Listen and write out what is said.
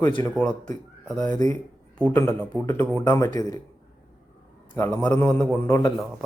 വെച്ചിന് കുളത്ത്, അതായത് പൂട്ടുണ്ടല്ലോ, പൂട്ടിട്ട് പൂട്ടാൻ പറ്റിയതിൽ കള്ളന്മാരൊന്നും വന്ന് കൊണ്ടോണ്ടല്ലോ. അപ്പോൾ.